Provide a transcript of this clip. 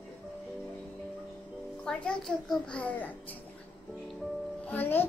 কতটুকু ভালো লাগছে না, অনেক।